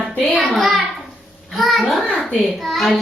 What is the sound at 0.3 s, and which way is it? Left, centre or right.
Speech, centre.